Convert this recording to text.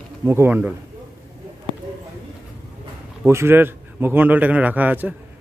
মুখমণ্ডল, অসুরের মুখমণ্ডলটা এখানে রাখা আছে।